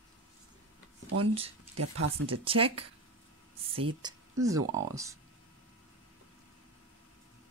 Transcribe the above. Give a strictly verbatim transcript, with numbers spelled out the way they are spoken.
Und der passende Tag sieht so aus.